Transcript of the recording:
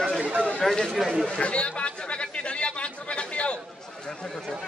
धनिया 5 रुपए गट्टी, धनिया 5 रुपए गट्टी आओ।